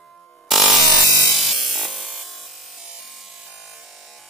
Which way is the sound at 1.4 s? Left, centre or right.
Centre.